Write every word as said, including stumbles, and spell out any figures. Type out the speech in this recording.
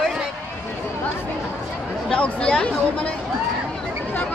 Daog siya, ako man ay.